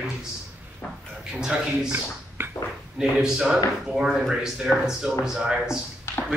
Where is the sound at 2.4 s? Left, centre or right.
Right.